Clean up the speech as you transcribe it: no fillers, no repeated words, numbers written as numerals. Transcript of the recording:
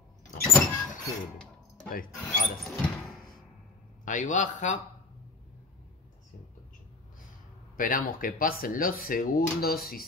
No. Ahí está, ahora sí. Ahí baja. 180. Esperamos que pasen los segundos y